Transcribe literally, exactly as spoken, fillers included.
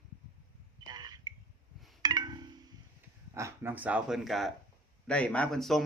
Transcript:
จ้า อ่ะน้องสาวเพิ่นก็ได้มาเพิ่นส่ง